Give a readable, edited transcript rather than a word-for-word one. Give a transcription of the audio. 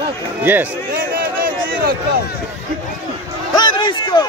Jest. Ne, diraj kao. Haj, Brisko!